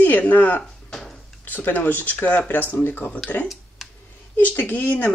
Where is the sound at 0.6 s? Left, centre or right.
Centre.